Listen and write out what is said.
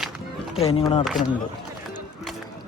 Training കൂടെ നടത്തുന്നുണ്ട്.